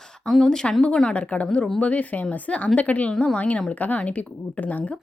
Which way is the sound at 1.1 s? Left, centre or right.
Left.